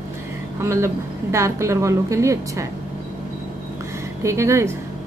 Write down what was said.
हाँ, मतलब dark colour वालों के लिए अच्छा है, ठीक है गाइस।